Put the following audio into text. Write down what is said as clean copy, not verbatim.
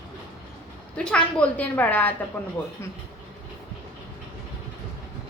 तू छान बोलते ना बाळा, आता पण बोल. हं.